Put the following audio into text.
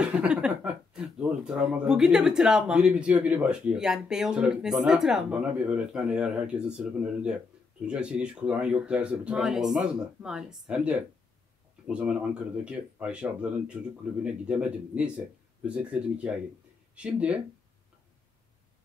Doğru, travmalar. Bugün de bir travma. Biri bitiyor, biri başlıyor. Yani Beyoğlu'nun bitmesi de travma. Bana bir öğretmen eğer herkesin sınıfın önünde "Tuncay, senin hiç kulağın yok" derse bu travma olmaz mı? Maalesef. Hem de o zaman Ankara'daki Ayşe ablanın çocuk kulübüne gidemedim. Neyse, özetledim hikayeyi. Şimdi.